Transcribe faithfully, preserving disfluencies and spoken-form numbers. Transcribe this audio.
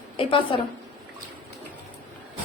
এই পাঁচারো।